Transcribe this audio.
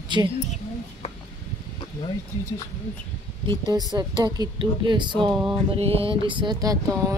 कितो सता कितू केसो बरें दिसता तो.